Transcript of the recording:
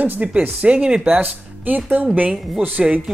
De PC Game Pass e também você aí que